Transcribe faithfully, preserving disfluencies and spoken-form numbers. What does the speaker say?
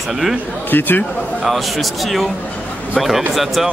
Salut. Qui es-tu? Alors je suis Skio, organisateur.